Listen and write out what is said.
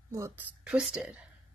Well, it's twisted.